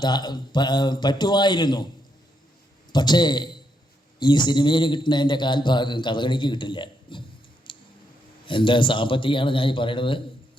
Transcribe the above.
പറ്റുമായിരുന്നു. പക്ഷേ ഈ സിനിമയിൽ കിട്ടുന്നതിന്റെ കാൽഭാഗം കഥകളിക്ക് കിട്ടില്ല. എന്താ സാമ്പത്തികമാണ് ഞാൻ ഈ പറയണത്.